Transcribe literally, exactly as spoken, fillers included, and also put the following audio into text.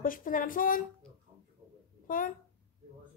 하고 싶은 사람 손. 손.